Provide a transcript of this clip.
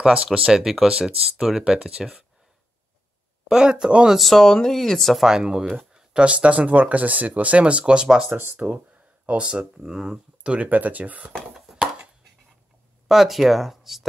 Class Crusade because it's too repetitive. But on its own, it's a fine movie. Just doesn't work as a sequel. Same as Ghostbusters 2. Also, too repetitive. But yeah,